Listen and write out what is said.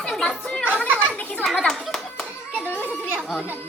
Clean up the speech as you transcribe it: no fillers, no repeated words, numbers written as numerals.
맞추려고 하는 것 같은데 계속 안 맞아. 그냥 놀고 있어 둘이.